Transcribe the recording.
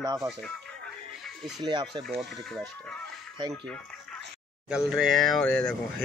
ना फंसे, इसलिए आपसे बहुत रिक्वेस्ट है। Thank you. चल रहे हैं और ये देखो।